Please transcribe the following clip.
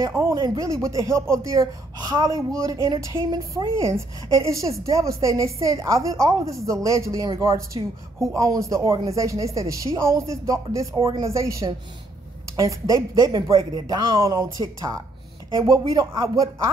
Their own, and really with the help of their Hollywood and entertainment friends. And it's just devastating. They said all of this is allegedly in regards to who owns the organization. They said that she owns this organization, and they've been breaking it down on TikTok. And what I